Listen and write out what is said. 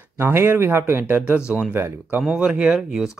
Now here we have to enter the zone value. Come over here, use